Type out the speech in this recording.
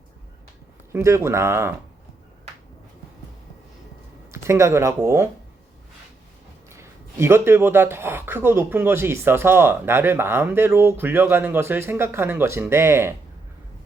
힘들구나 생각을 하고 이것들보다 더 크고 높은 것이 있어서 나를 마음대로 굴려가는 것을 생각하는 것인데.